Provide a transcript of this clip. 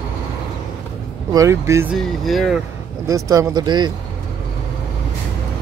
Very busy here this time of the day.